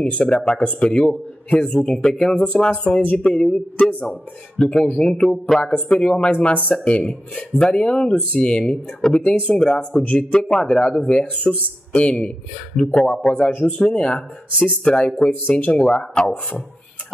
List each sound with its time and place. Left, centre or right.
0.0 s speech: left
13.7 s speech: centre